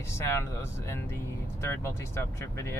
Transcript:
Sound that was in the third multi-stop trip video.